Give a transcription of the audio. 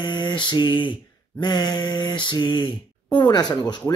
Messi, Messi. Muy buenas amigos culés.